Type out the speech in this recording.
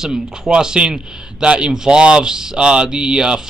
Crossing that involves the